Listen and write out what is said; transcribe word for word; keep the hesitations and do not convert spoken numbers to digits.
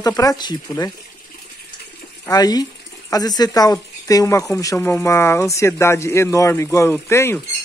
Pra tipo, né? Aí, às vezes você tá, tem uma, como chama, uma ansiedade enorme igual eu tenho.